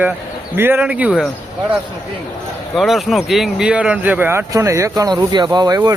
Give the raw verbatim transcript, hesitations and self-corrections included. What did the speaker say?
બિયારણ કયું છે? કળશનું કિંગ. કળશનું કિંગ બિયારણ છે ભાઈ. આઠસો ને એકાણું રૂપિયા ભાવ આવ્યો.